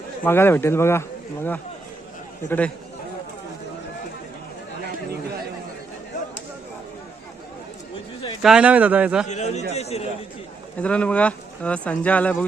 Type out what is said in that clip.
बघायला भेटेल. बघा बघा इकडे. काय नाव आहे दादा याचा? मित्रांनो बघा, संजय आलाय बघू.